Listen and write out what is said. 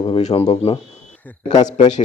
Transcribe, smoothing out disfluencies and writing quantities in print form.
কোনোভাবেই সম্ভব না। কাজ প্রায় শেষ।